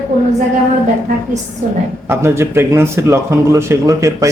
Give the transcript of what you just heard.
কোনো জায়গায় আমার ব্যথা কিচ্ছু নাই। আপনার যে প্রেগন্যান্সির লক্ষণগুলো সেগুলো টের পাই।